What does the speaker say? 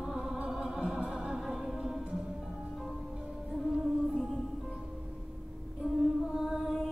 The movie in my